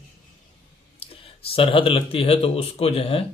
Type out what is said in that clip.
सरहद लगती है तो उसको जो है।